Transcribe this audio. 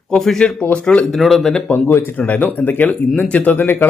Official പോസ്റ്ററുകൾ ഇതിനോടൊപ്പം തന്നെ പങ്കുവച്ചിട്ടുണ്ടായിരുന്നു. എന്തൊക്കെയാണ് ഇന്നും ചിത്രത്തിന്റെ.